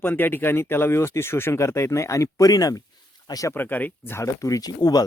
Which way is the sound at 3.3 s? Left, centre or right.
Left.